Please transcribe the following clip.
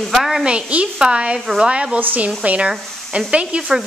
EnviroMate E5 Reliable Steam Cleaner, and thank you for